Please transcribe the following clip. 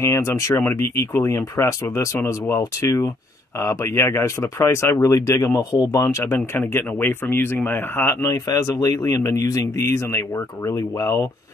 Hands, I'm sure I'm going to be equally impressed with this one as well too. But yeah, guys, for the price, I really dig them a whole bunch. I've been kind of getting away from using my Hotknife as of lately and been using these, and they work really well.